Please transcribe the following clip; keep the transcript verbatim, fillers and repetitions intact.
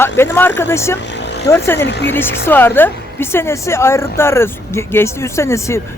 Benim arkadaşım dört senelik bir ilişkisi vardı. Bir senesi ayrılıklar geçti. Üç senesi.